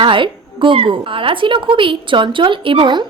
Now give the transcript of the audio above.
আর গোগো। তারা ছিল খুবই চঞ্চল এবং